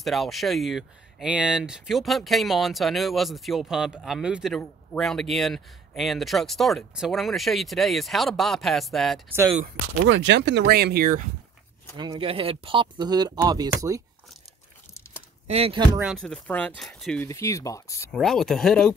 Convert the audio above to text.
That I will show you. And fuel pump came on, so I knew it wasn't the fuel pump. I moved it around again and the truck started. So what I'm going to show you today is how to bypass that. So we're going to jump in the Ram here. I'm going to go ahead and pop the hood, obviously, and come around to the front to the fuse box. Right with the hood open.